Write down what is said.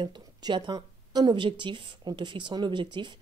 Tu atteins un objectif, on te fixe un objectif.